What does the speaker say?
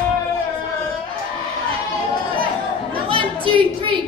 One, two, three.